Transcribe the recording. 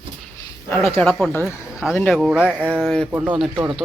അവിടെ കിടപ്പുണ്ട്. അതിന്റെ കൂടെ കൊണ്ടുവന്നിട്ട് കൊടുത്തു.